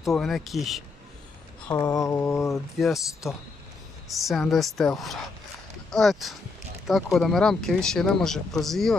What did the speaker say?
To je nekih 270 eura. Eto, tako da me Ramke više ne može prozivati.